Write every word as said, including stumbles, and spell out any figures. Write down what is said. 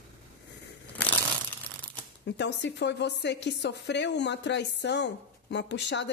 Então, se foi você que sofreu uma traição, uma puxada